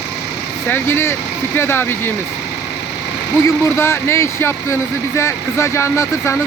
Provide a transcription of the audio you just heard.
Sevgili Fikret abiciğimiz, bugün burada ne iş yaptığınızı bize kısaca anlatırsanız.